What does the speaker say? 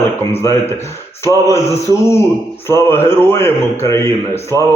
Знаєте. Слава ЗСУ, слава героям України, слава.